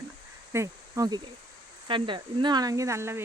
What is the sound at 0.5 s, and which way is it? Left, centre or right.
Speech, centre.